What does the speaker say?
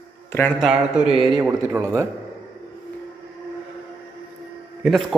ഇത്രയാണ് താഴത്തെ ഒരു ഏരിയ കൊടുത്തിട്ടുള്ളത്. ഇതിന്റെ.